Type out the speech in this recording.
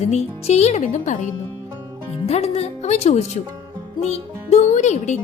നീ ചെയ്യണമെന്നും പറയുന്നു. എന്താണെന്ന് അവൻ ചോദിച്ചു. നീ ദൂരെ എവിടെ